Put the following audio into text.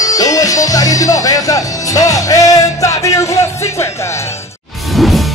Duas montarias de 90, 90,50.